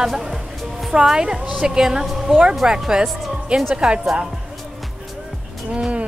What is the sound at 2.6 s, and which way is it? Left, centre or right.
Music, centre.